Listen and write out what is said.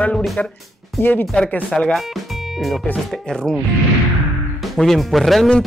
Lubricar y evitar que salga lo que es este herrumbre. Muy bien, pues realmente